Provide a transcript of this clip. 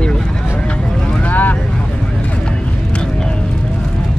Murah.